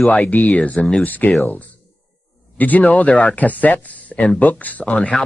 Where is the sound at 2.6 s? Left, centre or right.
Left.